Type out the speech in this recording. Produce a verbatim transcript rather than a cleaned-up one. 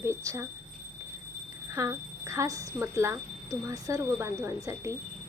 शुभेच्छा. हा खास मतला तुम्हा सर्व बांधवांसाठी.